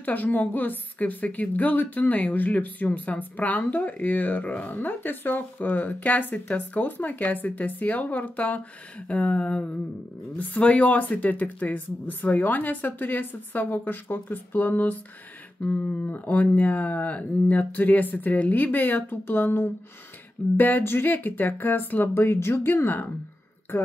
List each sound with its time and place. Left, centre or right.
0.0 s a woman's voice: left